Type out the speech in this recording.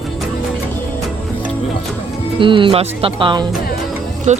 맛있다, 빵. 너.